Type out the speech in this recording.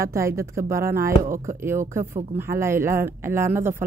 Tahay dadka baranayo oo ka fog maxaa lahay cilaanada.